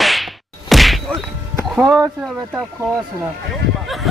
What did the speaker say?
खुश रह बेटा, खुश रह।